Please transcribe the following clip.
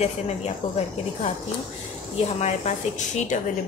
जैसे मैं भी आपको करके दिखाती हूँ। ये हमारे पास एक शीट अवेलेबल।